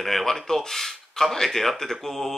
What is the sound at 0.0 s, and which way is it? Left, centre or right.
Speech, centre.